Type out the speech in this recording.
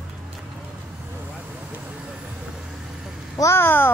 Whoa.